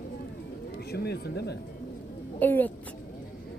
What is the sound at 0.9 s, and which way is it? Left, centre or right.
Speech, left.